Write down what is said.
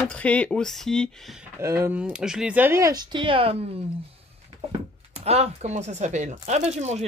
Montrer aussi, je les avais achetés à... Ah, comment ça s'appelle? Ah bah j'ai mangé.